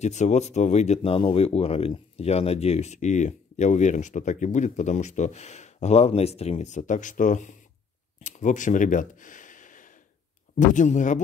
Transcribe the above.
Птицеводство выйдет на новый уровень. Я надеюсь и я уверен, что так и будет, потому что главное стремиться. Так что, в общем, ребят, будем мы работать.